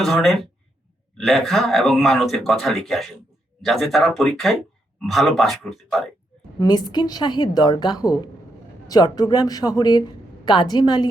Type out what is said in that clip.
ধরনের লেখা এবং মানতের কথা লিখে আসেন, যাতে তারা পরীক্ষায় ভালো পাশ করতে পারে। মিসকিন শাহের দরগাহ চট্টগ্রাম শহরের কাজেম আলী।